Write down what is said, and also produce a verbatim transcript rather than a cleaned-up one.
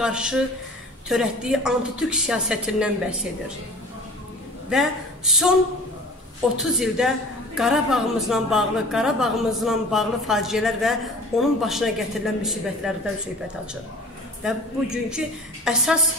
Qarşı törətdiyi antitürk siyasətindən bəhs edir. Və son otuz ildə Qarabağımızla bağlı, Qarabağımızla bağlı faciələr və onun başına gətirilən müsibətlərdən söhbət açır. Və bugünkü əsas